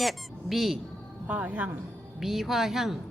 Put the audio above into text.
미, 화향. 미화향.